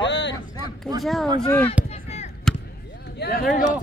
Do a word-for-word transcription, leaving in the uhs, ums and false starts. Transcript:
Good job, O J. Yeah, there you go.